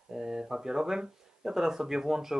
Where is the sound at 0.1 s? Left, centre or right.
Centre.